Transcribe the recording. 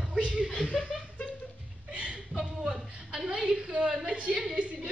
Вот. Она их ночами себе.